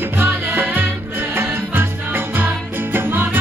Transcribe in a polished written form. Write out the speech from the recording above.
Olha, anta, faz tão bem.